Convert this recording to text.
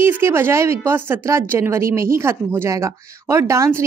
इसके बजाय big boss 17 जनवरी में ही खत्म हो जाएगा और डांस।